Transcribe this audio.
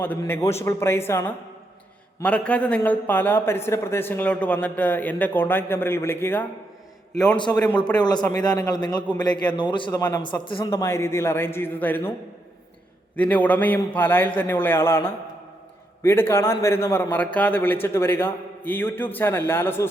അതും നെഗോഷ്യബിൾ പ്രൈസാണ്. മറക്കാതെ നിങ്ങൾ പല പരിസര പ്രദേശങ്ങളിലോട്ട് വന്നിട്ട് എന്റെ കോൺടാക്റ്റ് നമ്പറിൽ വിളിക്കുക. ലോൺ സൗകര്യം ഉൾപ്പെടെയുള്ള സംവിധാനങ്ങൾ നിങ്ങൾക്ക് മുമ്പിലേക്ക് 100% സത്യസന്ധമായ രീതിയിൽ അറേഞ്ച് ചെയ്ത് തരുന്നു. ഇതിന്റെ ഉടമയും പാലായിൽ തന്നെയുള്ള ആളാണ്. വീട് കാണാൻ വരുന്നവർ മറക്കാതെ വിളിച്ചിട്ട് വരിക. ഈ യൂട്യൂബ് ചാനൽ ലാലസൂസ്.